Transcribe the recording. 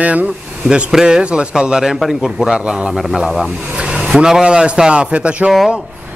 Després l'escaldarem per incorporar-la en la mermelada. Una vegada està fet això,